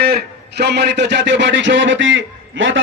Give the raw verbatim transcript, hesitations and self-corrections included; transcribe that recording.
সম্মানিত জাতীয় পার্টির সভাপতি মতা।